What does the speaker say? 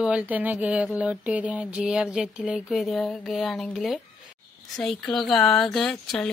അതുപോലെ തന്നെ ഗിയറിലോട്ട് വരിക, ഗിയർ ജെറ്റിലേക്ക് വരികയാണെങ്കിൽ സൈക്കിളൊക്കെ ആകെ ചളി.